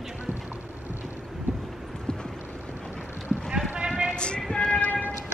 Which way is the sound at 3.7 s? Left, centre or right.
Right.